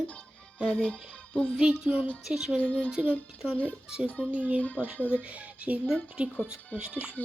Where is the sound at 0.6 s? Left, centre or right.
Left.